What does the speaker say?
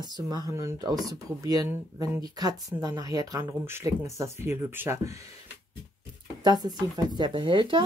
Zu machen und auszuprobieren. Wenn die Katzen dann nachher dran rumschlecken, ist das viel hübscher. Das ist jedenfalls der Behälter.